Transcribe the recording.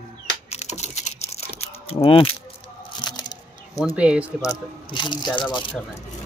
Phone पे है इसके पास, इसीलिए ज़्यादा बात कर रहा है।